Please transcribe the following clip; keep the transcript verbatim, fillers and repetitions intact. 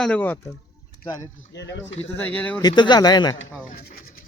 झालं गो आता? इथंच झालाय ना.